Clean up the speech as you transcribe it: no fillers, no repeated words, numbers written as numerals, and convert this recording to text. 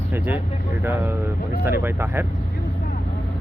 এই যে এটা পাকিস্তানি ভাই তাহের।